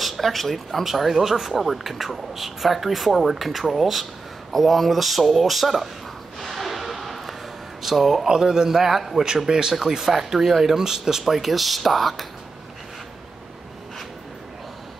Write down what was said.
Actually, I'm sorry, those are forward controls. Factory forward controls, along with a solo setup. So other than that, which are basically factory items, this bike is stock.